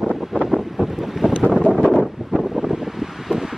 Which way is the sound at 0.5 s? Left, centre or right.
Centre.